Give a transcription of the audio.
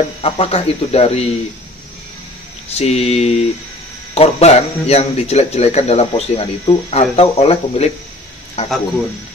Apakah itu dari si korban yang dijelek-jelekan dalam postingan itu atau oleh pemilik akun.